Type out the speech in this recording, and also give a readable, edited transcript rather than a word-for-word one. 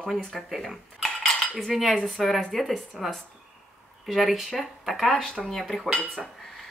Балконе с коктейлем. Извиняюсь за свою раздетость, у нас жарища такая, что мне приходится.